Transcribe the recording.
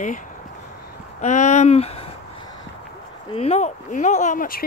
Not that much.